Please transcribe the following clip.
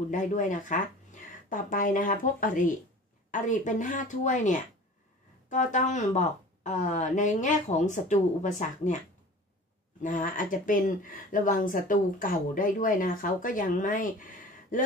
คุณได้ด้วยนะคะ ต่อไปนะคะพบอริ อริเป็น5ถ้วยเนี่ย ก็ต้องบอก ในแง่ของศัตรูอุปสรรคเนี่ย นะคะอาจจะเป็นระวังศัตรูเก่าได้ด้วยนะเขาก็ยังไม่ เล